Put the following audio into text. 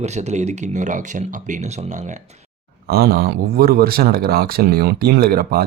வருஷத்தில் எதுக்கு இன்னொரு ஆக்ஷன் அப்படின்னு சொன்னாங்க. ஆனால் ஒவ்வொரு வருஷம் நடக்கிற ஆக்ஷன்லேயும் டீமில் இருக்கிற பாதி.